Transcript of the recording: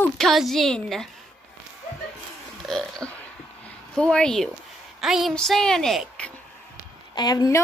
Cousin. Who are you? I am Sanic. I have no